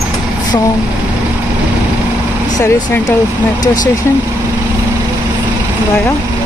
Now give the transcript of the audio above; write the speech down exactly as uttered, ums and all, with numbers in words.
From Surrey Central Metro Station via.